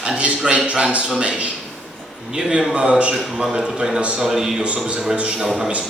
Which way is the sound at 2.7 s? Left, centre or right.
Right.